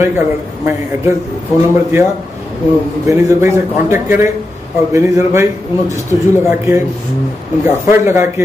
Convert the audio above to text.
भाई का मैं address phone number दिया, वो बेनीजर भाई से कांटेक्ट करे और बेनीजर भाई उन्होंने जुस्तजू लगा के, उनका एफर्ट लगा के।